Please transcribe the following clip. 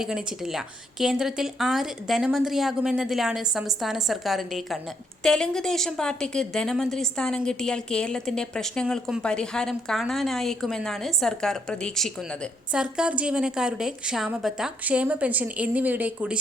പരിഗണിച്ചിട്ടില്ല. കേന്ദ്രത്തിൽ ആര് ധനമന്ത്രിയാകുമെന്നതിലാണ് സംസ്ഥാന സർക്കാരിന്റെ കണ്ണ്. തെലുങ്ക് ദേശം പാർട്ടിക്ക് ധനമന്ത്രി സ്ഥാനം കിട്ടിയാൽ കേരളത്തിന്റെ പ്രശ്നങ്ങൾക്കും പരിഹാരം കാണാനായേക്കുമെന്നാണ് സർക്കാർ പ്രതീക്ഷിക്കുന്നത്. സർക്കാർ ജീവനക്കാരുടെ ക്ഷാമബത്ത, ക്ഷേമ പെൻഷൻ എന്നിവയുടെ കുടിശ്ശിക.